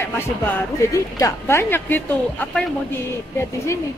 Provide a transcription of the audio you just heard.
Masih baru, jadi nggak banyak gitu apa yang mau dilihat di sini.